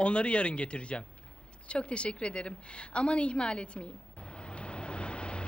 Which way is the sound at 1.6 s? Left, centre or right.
Left.